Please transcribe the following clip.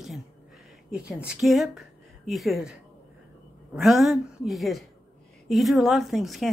You can skip, you could run, you could do a lot of things, can't